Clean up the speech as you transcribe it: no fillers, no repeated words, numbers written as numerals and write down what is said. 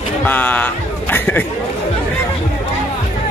Ah.